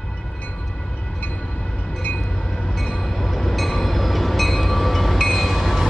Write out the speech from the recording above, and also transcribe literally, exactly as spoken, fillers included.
(no speech)